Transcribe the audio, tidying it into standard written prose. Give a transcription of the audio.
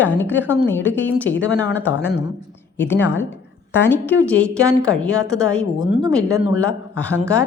അനുഗ്രഹം നേടുകയും ചെയ്തവനാണ് താനെന്നും ഇതിനാൽ തനിക്കു ജയിക്കാൻ കഴിയാത്തതായി ഒന്നുമില്ലെന്നുള്ള അഹങ്കാരം.